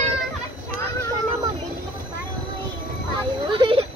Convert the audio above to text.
Sana mabilis para may tayo.